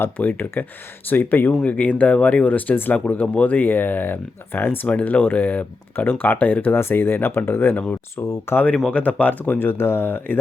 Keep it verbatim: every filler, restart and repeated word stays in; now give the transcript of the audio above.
போயிட்டுருக்கு. ஸோ இப்போ இவங்க இந்த மாதிரி ஒரு ஸ்டில்ஸ்லாம் கொடுக்கும்போது ஃபேன்ஸ் மனதில் ஒரு கடும் காட்டம் இருக்க தான் செய்யுது. என்ன பண்ணுறது நம்ம? ஸோ காவேரி முகத்தை பார்த்து கொஞ்சம் இதாக.